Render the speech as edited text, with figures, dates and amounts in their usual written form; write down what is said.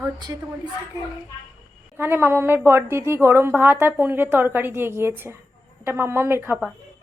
হচ্ছে তোমাদের সাথে। এখানে মামামের বড় দিদি গরম ভাত আর পনিরের তরকারি দিয়ে গিয়েছে, এটা মাম্মামের খাবার।